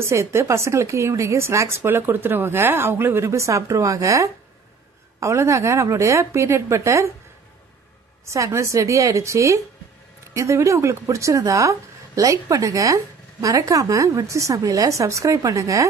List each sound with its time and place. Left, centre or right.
0.0 s a woman's voice: right
8.3 s a woman's voice: right